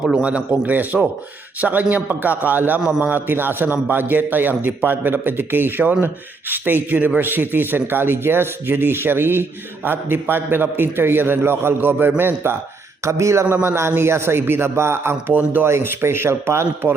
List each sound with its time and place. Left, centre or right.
0.2 s a man's voice: right
13.1 s a man's voice: right
13.5 s speech: right
13.9 s a man's voice: right
15.3 s a man's voice: right
15.6 s a man's voice: right